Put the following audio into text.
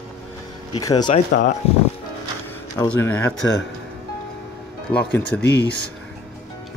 Because I thought I was gonna have to lock into these.